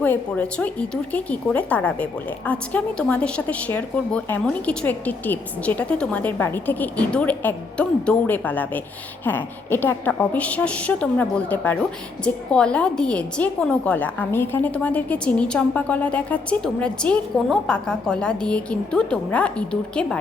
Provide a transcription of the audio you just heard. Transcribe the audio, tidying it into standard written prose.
হয়ে পড়েছো ইঁদুরকে কি করে তাড়াবে বলে। আজকে আমি তোমাদের সাথে শেয়ার করব এমনই কিছু একটি টিপস যেটাতে তোমাদের বাড়ি থেকে ইঁদুর একদম দৌড়ে পালাবে। হ্যাঁ, এটা একটা অবিশ্বাস্য তোমরা বলতে পারো যে কলা দিয়ে, যে কোনো কলা, আমি এখানে তোমাদেরকে চিনি চম্পা কলা দেখাচ্ছি, তোমরা যে কোনো পাকা কলা দিয়ে কিন্তু তোমরা ইঁদুরকে বাড়ি